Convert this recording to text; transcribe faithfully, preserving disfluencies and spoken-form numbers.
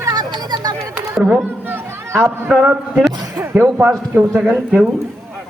করবো। আপনারা কেউ ফার্স্ট, কেউ সেকেন্ড, কেউ।